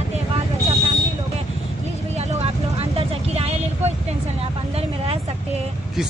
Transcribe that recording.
आते हैं, बाल बच्चा फैमिली लोग हैं, प्लीज भैया लोग आप लोग अंदर जाए, किराया ले कोई टेंशन नहीं, आप अंदर में रह सकते हैं।